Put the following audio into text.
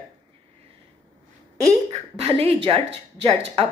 एक भले जज, जज।